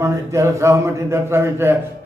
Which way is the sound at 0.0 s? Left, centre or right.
Right.